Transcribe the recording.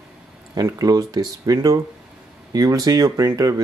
And close this window. You will see your printer.